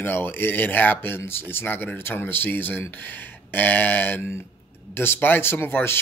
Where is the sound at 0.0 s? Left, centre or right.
Left.